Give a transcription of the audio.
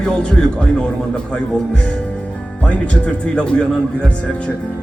Yolcuyduk aynı ormanda kaybolmuş. Aynı çıtırtıyla uyanan birer serçe.